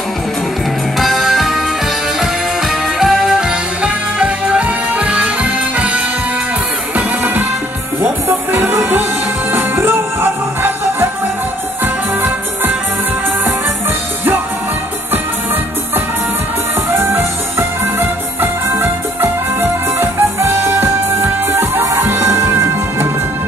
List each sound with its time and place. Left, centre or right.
0.9 s music: centre
3.0 s music: centre; by 6.0 s right
7.0 s music: right
8.0 s music: right
11.8 s music: right
16.9 s music: right